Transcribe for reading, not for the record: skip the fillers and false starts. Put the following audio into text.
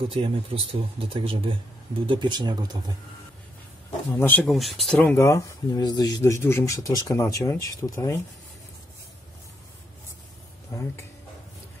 Gotujemy po prostu do tego, żeby był do pieczenia gotowy. No, naszego pstrąga, jest dość duży, muszę troszkę naciąć tutaj. Tak.